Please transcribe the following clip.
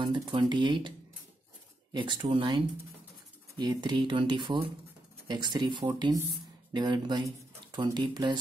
வந்து 28, x2 9, a3 24, x3 14 divided by 20 plus.